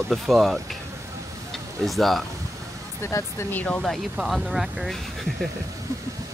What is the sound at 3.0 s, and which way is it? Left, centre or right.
Speech, left.